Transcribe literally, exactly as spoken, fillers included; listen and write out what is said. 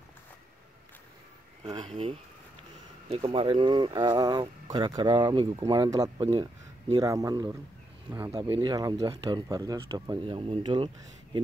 Nah, ini ini kemarin eh, gara-gara minggu kemarin telat penyiraman lur. Nah, tapi ini alhamdulillah daun barunya sudah banyak yang muncul. Ini.